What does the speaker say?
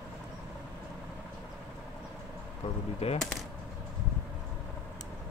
Probably there.